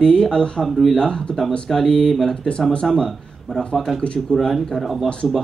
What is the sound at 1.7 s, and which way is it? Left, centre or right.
A man's voice, centre.